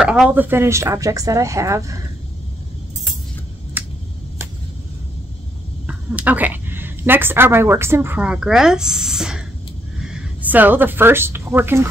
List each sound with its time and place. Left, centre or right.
0.0 s speech: centre
5.9 s speech: centre